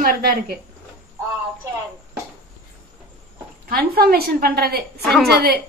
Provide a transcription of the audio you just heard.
மாதிரி தான் இருக்கு. கன்ஃபர்மேஷன் பண்றது செஞ்சது.